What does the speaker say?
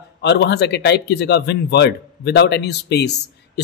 और वहां जाके टाइप कीजिएगा WinWord without any space.